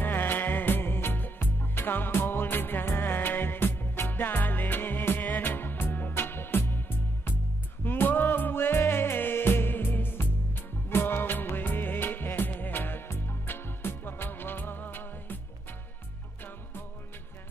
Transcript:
Come hold me tight, darling. Whoa, ways, whoa, way, whoa, whoa. Come hold me tight.